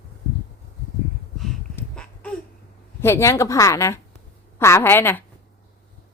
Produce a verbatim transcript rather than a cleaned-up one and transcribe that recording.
เห็ดหยังกับผ่านะ ผ่าแพ้นะ